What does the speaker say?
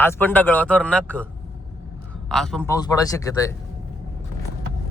आज पण ढगाळ वातावरण नाक, आज पण पाऊस पडायची शक्यता आहे.